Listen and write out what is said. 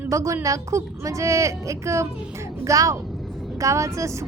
बघून ना खूप म्हणजे एक गावाचं.